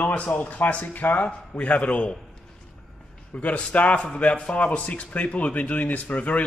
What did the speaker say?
Nice old classic car, we have it all. We've got a staff of about 5 or 6 people who've been doing this for a very